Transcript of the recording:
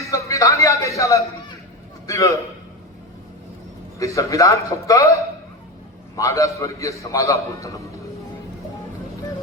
संविधान या देशाला दिलं, ते संविधान फक्त मागासवर्गीय समाजापुरतं नव्हतं.